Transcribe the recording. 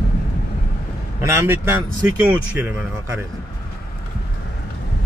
Mana bu yerdan sekin o'tish kerak, mana qaranglar.